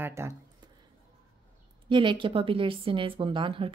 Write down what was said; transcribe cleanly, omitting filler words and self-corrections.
Yelek yapabilirsiniz. Bundan hırka.